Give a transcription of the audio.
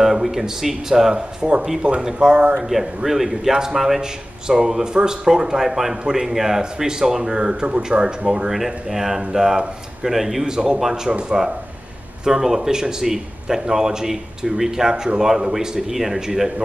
We can seat 4 people in the car and get really good gas mileage. So the first prototype, I'm putting a 3-cylinder turbocharged motor in it, and going to use a whole bunch of thermal efficiency technology to recapture a lot of the wasted heat energy that